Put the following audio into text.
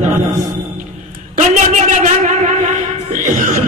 कन्या।